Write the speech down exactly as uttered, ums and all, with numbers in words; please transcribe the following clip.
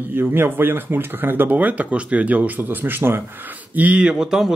И у меня в военных мультиках иногда бывает такое, что я делаю что-то смешное. И вот там вот.